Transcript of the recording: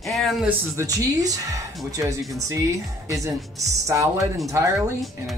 And this is the cheese, which as you can see, isn't solid entirely, and